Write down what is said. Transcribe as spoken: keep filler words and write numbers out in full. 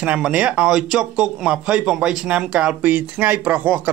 ឆ្នាំម្នាក់ឲ្យជាប់គុកម្ភៃប្រាំបីឆ្នាំកាលពីថ្ងៃព្រហស្បតិ៍។